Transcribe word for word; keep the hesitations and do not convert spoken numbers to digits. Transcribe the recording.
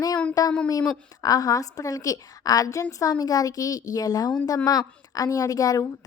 ఉంటాము మేము ఆ హాస్పిటల్కి. అర్జున్ స్వామి గారికి ఎలా ఉందమ్మా అని అడిగారు.